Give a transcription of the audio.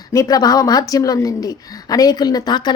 నీ ప్రభావ మహత్యంలో నుండి అనేకులను తాకాలి.